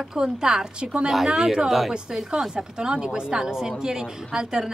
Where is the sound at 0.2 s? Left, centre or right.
Right.